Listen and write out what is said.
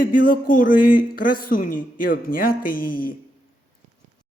Білокорої красуні і обняти її.